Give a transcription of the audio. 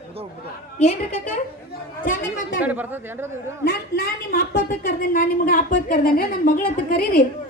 ಏನ್ರಿ ಕಾಕ, ಚೆನ್ನಾಗಿ ಮಾತಾಡಿ. ನಾ ನಿಮ್ಮ ಅಪ್ಪ ಅಂತ ಕರ್ದೇನೆ, ನಾ ನಿಮ್ಗೆ ಅಪ್ಪ ಅಂತ ಕರ್ದೇನೆ, ನನ್ನ ಮಗಳ ಅಂತ ಕರೀರಿ.